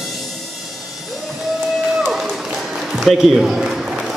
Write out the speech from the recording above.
Thank you.